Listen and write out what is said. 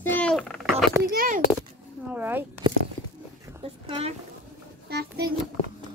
So off we go. All right. Let's try that thing.